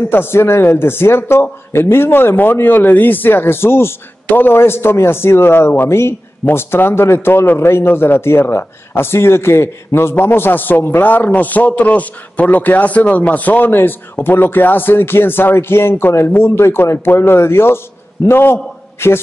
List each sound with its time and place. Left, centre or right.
0.1 s a man's voice: left